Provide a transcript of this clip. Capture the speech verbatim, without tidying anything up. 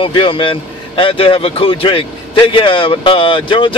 Man. I had to have a cool drink. Take care, uh, Jojo.